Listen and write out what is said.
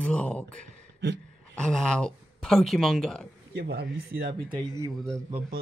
Vlog about Pokemon Go. Yeah, but have you seen Happy Daisy with us?